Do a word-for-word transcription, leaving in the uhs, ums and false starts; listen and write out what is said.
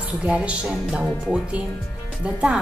Sugerišem da uputim da ta.